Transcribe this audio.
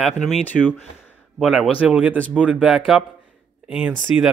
Happened to me too, but I was able to get this booted back up and see that.